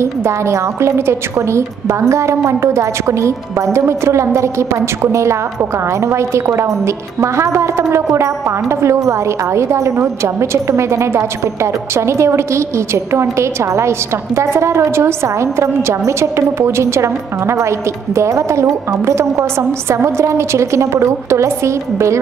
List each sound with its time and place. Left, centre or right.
0.0 s a woman's voice: right